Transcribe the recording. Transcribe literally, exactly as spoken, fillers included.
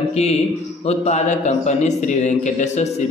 की उत्पादक कंपनी श्री वेंकटेश्वर।